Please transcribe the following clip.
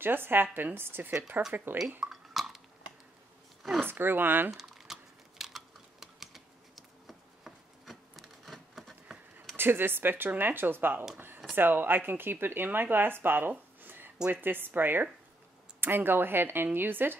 Just happens to fit perfectly and screw on to this Spectrum Naturals bottle. So I can keep it in my glass bottle with this sprayer and go ahead and use it.